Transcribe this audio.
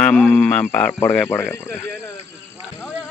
आम्मा, पड्कायो पड्कायो पड्कायो।